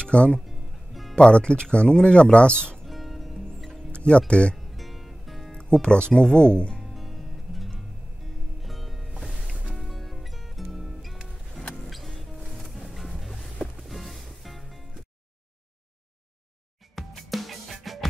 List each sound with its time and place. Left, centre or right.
0.0 s speech: left
0.5 s music: centre
1.1 s speech: left
2.9 s music: centre
3.9 s music: left
4.3 s speech: left
4.6 s music: centre
5.5 s speech: left
6.8 s music: centre
16.9 s music: centre